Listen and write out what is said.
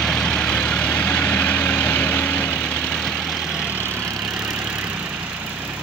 (no speech)